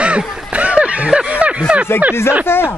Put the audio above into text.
Mais c'est ça avec tes affaires.